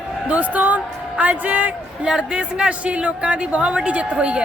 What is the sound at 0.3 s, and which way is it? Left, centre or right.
A woman's voice, right.